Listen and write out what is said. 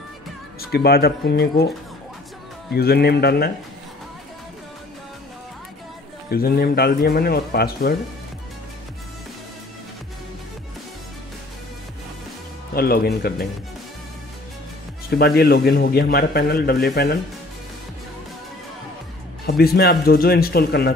उसके बाद अपने को यूज़र नेम डालना है। यूज़र नेम डाल दिया मैंने और पासवर्ड, और लॉगिन कर देंगे। उसके बाद ये लॉगिन हो गया हमारा panel, W panel. अब इसमें आप जो जो इंस्टॉल करना